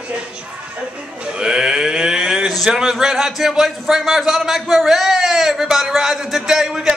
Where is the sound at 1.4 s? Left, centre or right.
Centre.